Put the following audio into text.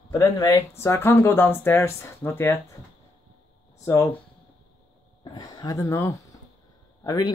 But anyway, so I can't go downstairs, not yet. So, I don't know. I really